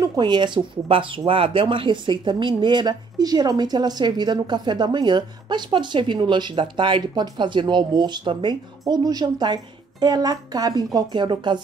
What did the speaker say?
Não conhece o fubá suado? É uma receita mineira e geralmente ela é servida no café da manhã, mas pode servir no lanche da tarde, pode fazer no almoço também ou no jantar. Ela cabe em qualquer ocasião.